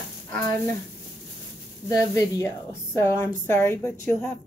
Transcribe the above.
on the video. So I'm sorry, but you'll have